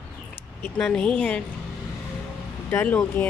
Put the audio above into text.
इतना नहीं है, डल हो गए।